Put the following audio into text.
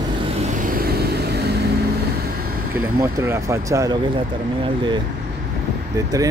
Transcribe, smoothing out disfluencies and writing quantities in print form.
Que les muestro la fachada de lo que es la terminal de tren.